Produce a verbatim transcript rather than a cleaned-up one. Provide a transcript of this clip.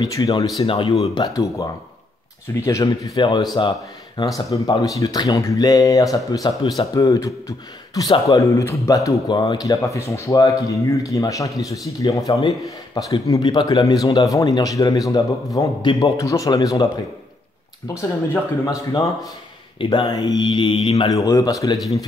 D'habitude, hein, le scénario bateau, quoi. Celui qui a jamais pu faire ça, hein, ça peut me parler aussi de triangulaire, ça peut, ça peut, ça peut, tout, tout, tout ça, quoi, le, le truc bateau, quoi, hein, qu'il a pas fait son choix, qu'il est nul, qu'il est machin, qu'il est ceci, qu'il est renfermé, parce que n'oublie pas que la maison d'avant, l'énergie de la maison d'avant déborde toujours sur la maison d'après. Donc ça vient me dire que le masculin, eh ben, il est, il est malheureux parce que la divine